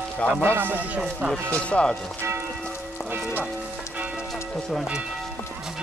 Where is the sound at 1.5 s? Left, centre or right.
Centre.